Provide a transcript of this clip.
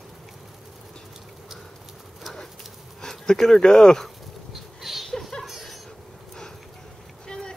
Look at her go.